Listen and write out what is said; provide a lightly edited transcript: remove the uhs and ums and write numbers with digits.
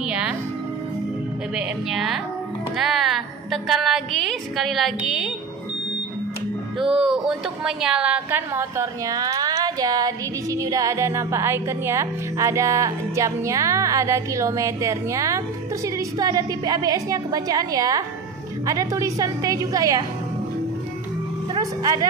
Ya, BBM-nya. Nah, tekan lagi sekali lagi. Tuh, untuk menyalakan motornya. Jadi di sini udah ada nampak icon ya, ada jamnya, ada kilometernya. Terus di situ ada tipe ABS-nya kebacaan ya. Ada tulisan T juga ya. Terus ada